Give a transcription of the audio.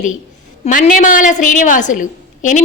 Mannemala Srinivasulu.